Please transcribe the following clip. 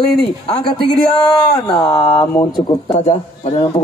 Ini angkat tinggi dia, namun cukup saja pada.